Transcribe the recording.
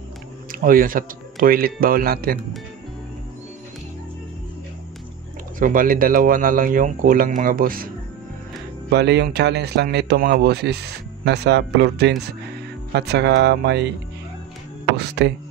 O yun sa toilet bowl natin. So bali dalawa na lang yung kulang mga boss. Bali yung challenge lang nito mga boss is nasa floor drains at saka may poste.